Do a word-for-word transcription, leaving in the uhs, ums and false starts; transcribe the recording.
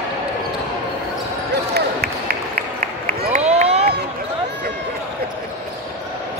Lord have mercy.